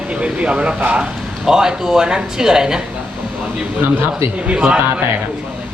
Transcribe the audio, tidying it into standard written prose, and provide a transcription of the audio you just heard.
ที่พี่เอาไปรักษา อ๋อไอตัวนั้นชื่ออะไรนะ นำทับดิตัวตาแตกอ่ะ